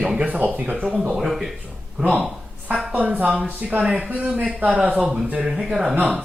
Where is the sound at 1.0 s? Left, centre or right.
Centre.